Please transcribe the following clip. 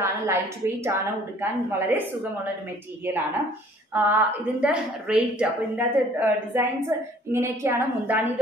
ആണ്, light weight ആണ്, ഉടുക്കാൻ വളരെ സുഖമുള്ള ഒരു മെറ്റീരിയൽ ആണ്. ഇതിന്റെ റേറ്റ്, അപ്പോൾ ഇതിന്റെ അകത്ത് ഡിസൈൻസ് ഇങ്ങനെയൊക്കെയാണ്. മുന്താണിയിൽ.